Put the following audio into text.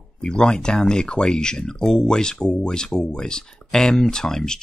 We write down the equation, always, always, always. M times